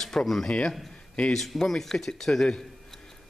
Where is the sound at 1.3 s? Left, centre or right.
Centre.